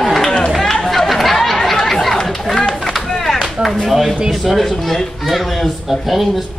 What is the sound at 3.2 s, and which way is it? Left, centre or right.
Speech, centre.